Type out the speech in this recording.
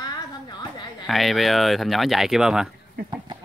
Hay bây ơi, Thanh nhỏ chạy kia bơm hả?